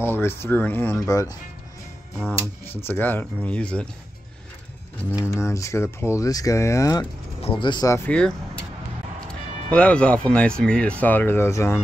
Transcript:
All the way through and in, but since I got it, I'm gonna use it. And then I just gotta pull this guy out, pull this off here. Well, that was awful nice of me to solder those on.